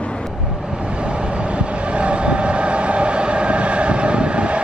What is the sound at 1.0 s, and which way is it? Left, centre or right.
Train, right.